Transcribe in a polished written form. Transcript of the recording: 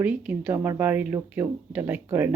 কিন্তু আমার বাড়ির লোক কেউ এটা লাইক করে না।